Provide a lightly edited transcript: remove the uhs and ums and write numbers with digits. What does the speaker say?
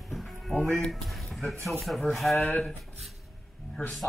Only the tilt of her head, her